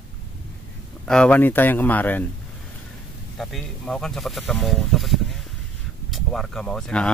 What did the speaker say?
Wanita yang kemarin. Tapi mau kan sempat ketemu siapa jenenge? Warga mau sing.